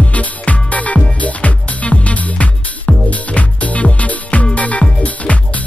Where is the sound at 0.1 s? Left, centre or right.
Left.